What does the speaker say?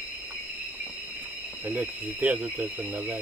Elektriciteti atote έτον αδά.